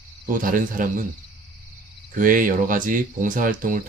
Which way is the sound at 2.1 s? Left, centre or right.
Right.